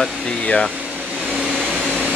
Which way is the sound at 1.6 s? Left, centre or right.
Right.